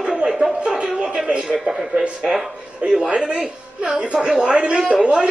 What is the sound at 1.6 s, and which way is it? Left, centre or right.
A woman's voice, centre.